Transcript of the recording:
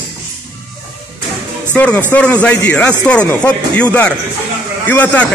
В сторону, в сторону зайди. Раз в сторону, хоп, и удар. И в атаку.